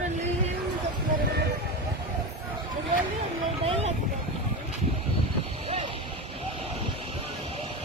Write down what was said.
ఏం చెప్తున్నారు?